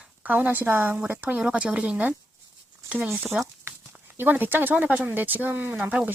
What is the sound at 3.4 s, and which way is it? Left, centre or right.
Speech, centre.